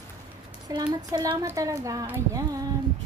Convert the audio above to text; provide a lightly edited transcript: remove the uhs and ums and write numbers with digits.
Salamat, salamat talaga. Ayan.